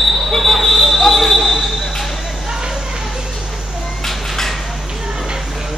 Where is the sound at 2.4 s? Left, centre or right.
Right.